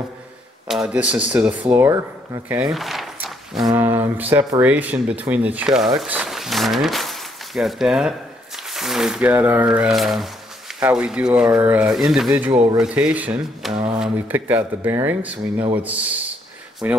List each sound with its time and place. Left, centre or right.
0.7 s speech: centre
12.4 s speech: centre
12.8 s speech: centre